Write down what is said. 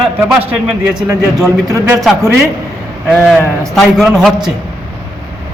Paper statement দিয়েছিলেন যে জলমিত্রদের চাকরি স্থায়ীকরণ হচ্ছে।